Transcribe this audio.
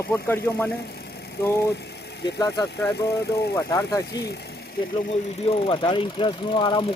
Support કરજો મને. તો જેટલા સબસ્ક્રાઈબર તો વધારે થશે તેટલો હું વિડીયો વધારે ઇન્ટરેસ્ટનો આરામ.